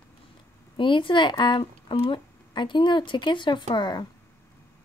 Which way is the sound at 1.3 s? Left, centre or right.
Left.